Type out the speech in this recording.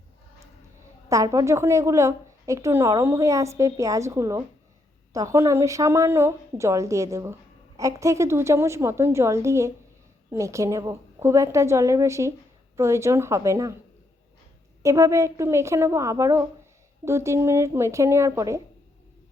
তারপর যখন এগুলো একটু নরম হয়ে আসবে পেঁয়াজগুলো, তখন আমি সামান্য জল দিয়ে দেব। 1 থেকে 2 চামচ মতন জল দিয়ে মেখে নেব। খুব একটা জলের বেশি প্রয়োজন হবে না। এভাবে একটু মেখে নেব। আবারও 2-3 মিনিট মেখে নেওয়ার পরে।